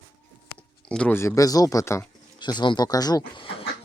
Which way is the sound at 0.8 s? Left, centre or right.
Left.